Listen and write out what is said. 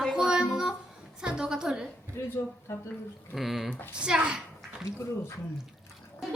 公園のさ、動画撮る。 이리 줘. 다 뜯어줘. 음. 자. 미끄러워, 손.